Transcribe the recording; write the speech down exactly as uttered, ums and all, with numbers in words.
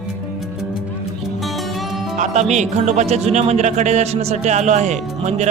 आता मी खंडोबाच्या जुन्या मंदिराकडे दर्शनासाठी आलो आहे. मंदिरा.